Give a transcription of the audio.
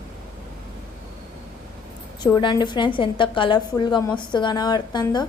చూడండి ఫ్రెండ్స్, ఎంత కలర్ఫుల్గా మస్తు కనబడుతుందో.